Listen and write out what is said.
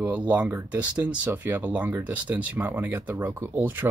A longer distance. So if you have a longer distance, you might want to get the Roku Ultra.